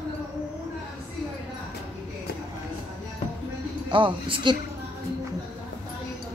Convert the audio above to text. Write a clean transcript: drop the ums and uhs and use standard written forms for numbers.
Oh, skip.